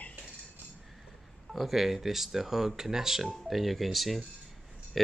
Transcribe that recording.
Okay, this is the whole connection. Then you can see.